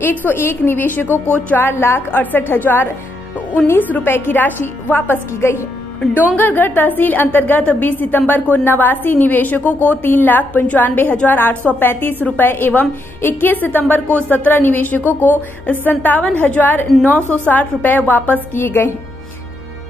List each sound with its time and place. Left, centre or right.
0.0 s a woman's voice: left
1.7 s a woman's voice: left